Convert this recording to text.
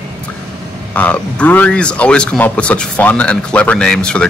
Breweries always come up with such fun and clever names for their